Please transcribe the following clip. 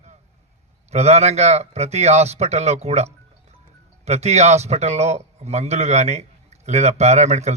ప్రధానంగా ప్రతి హాస్పిటల్లో మందులు కానీ లేదా పారామెడికల్.